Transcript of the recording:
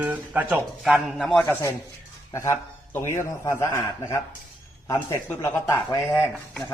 กระจกกันน้ำอ้อยกระเซ็นนะครับ ตรงนี้ต้องทำความสะอาดนะครับ ทำเสร็จปุ๊บเราก็ตากไว้ให้แห้งนะครับ